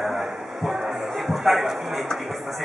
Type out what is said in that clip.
E portare la fine di questa serie.